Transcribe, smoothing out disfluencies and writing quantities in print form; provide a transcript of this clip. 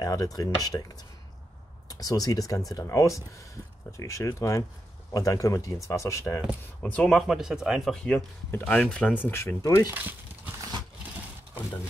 Erde drin steckt. So sieht das Ganze dann aus. Natürlich Schild rein. Und dann können wir die ins Wasser stellen. Und so machen wir das jetzt einfach hier mit allen Pflanzen geschwind durch. Und dann